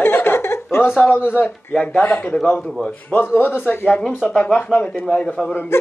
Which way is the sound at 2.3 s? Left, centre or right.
Centre.